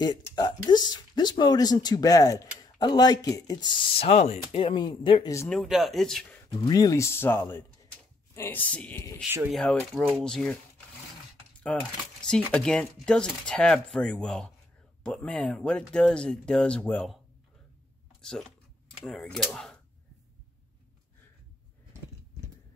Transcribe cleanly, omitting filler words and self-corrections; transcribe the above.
This mode isn't too bad. I like it. It's solid. I mean, there is no doubt it's really solid. Let's see, show you how it rolls here. See, again, it doesn't tab very well. But man, what it does, it does well. So, there we go.